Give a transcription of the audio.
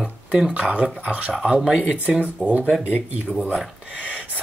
Банктен кагыт акша алмай этсенъиз, ол да бек ийги болар.